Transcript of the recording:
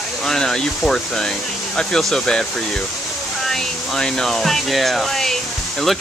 I know, you poor thing. I feel so bad for you. Crying. I know, Crying with yeah. joy. And look.